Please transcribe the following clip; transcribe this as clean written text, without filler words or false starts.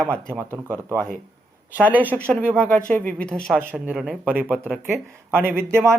माध्यमातून करतो आहे. शालेय शिक्षण विभागाचे विविध शासन निर्णय, परिपत्रके आणि विद्यमान.